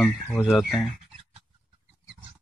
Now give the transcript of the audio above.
हो जाते हैं।